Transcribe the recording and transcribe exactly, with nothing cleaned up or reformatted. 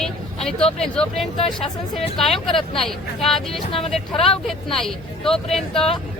आणि तोपर्यंत जोपर्यंत शासन सेवेत कायम करत नाही, ह्या अधिवेशनामध्ये ठराव घेत नाही, तोपर्यंत.